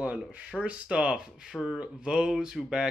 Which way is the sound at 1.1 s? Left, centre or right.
Centre.